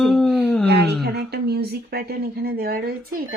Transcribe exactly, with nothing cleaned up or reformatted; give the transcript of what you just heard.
আর এখানে একটা music pattern এখানে দেওয়া রয়েছে। এটা।